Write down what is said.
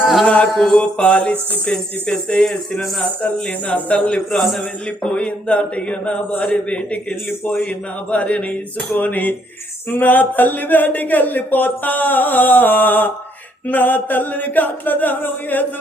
నాకు పాలిచ్చి పెంచి పెద్ద చేసిన నా తల్లి ప్రాణం వెళ్ళిపోయిందట. ఇక నా భార్య వేటికి వెళ్ళిపోయి నా భార్యని తీసుకొని నా తల్లి వేటికి వెళ్ళిపోతా, నా తల్లిని కాట్ల దానం.